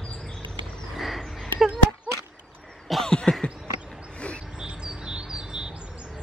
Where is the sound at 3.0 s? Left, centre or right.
Left.